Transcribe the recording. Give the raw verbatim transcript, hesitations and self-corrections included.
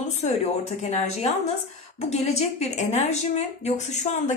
Söylüyor ortak enerji. Yalnız bu gelecek bir enerji mi yoksa şu anda